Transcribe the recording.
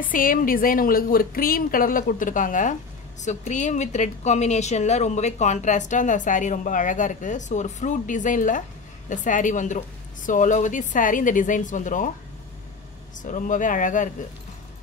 Same design உங்களுக்கு ஒரு cream கலரில் கொடுத்துருக்காங்க. So cream with red காம்பினேஷனில் ரொம்பவே கான்ட்ராஸ்டாக அந்த saree ரொம்ப அழகாக இருக்குது. ஸோ ஒரு ஃப்ரூட் டிசைனில் இந்த saree வந்துடும். So all over the saree இந்த டிசைன்ஸ் வந்துடும். ஸோ ரொம்பவே அழகாக இருக்குது.